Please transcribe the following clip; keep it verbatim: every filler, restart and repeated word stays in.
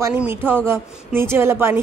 पानी मीठा होगा, नीचे वाला पानी।